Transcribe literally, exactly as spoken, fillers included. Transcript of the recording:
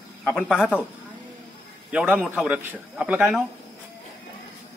आपण पाहत आहोत एवढा मोठा वृक्ष. आपलं काय नाव?